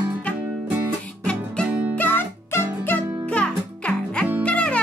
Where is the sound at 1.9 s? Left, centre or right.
Left.